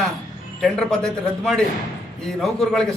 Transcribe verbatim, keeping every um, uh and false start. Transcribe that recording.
Tender ಪದ್ಧತಿ ರದ್ದು ಮಾಡಿ ಈ ನೌಕರುಗಳಿಗೆ.